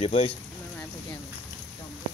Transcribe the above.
You please? I'm in my pajamas. Don't.